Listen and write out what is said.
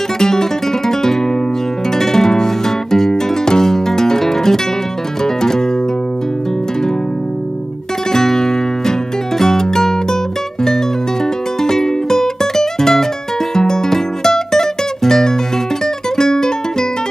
(no speech)